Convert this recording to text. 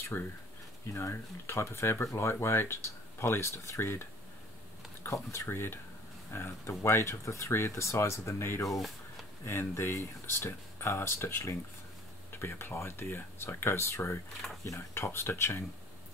Through, you know, type of fabric, lightweight, polyester thread, cotton thread, the weight of the thread, the size of the needle, and the stitch length to be applied there. So it goes through, you know, top stitching.